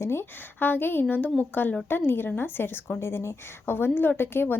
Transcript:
ಹಾಗೆ ಇನ್ನೊಂದು ಮುಕ್ಕಾಲು ಲೋಟ ನೀರನ್ನು ಸೇರಿಸ್ಕೊಂಡಿದ್ದೀನಿ. ಒಂದು ಲೋಟಕ್ಕೆ.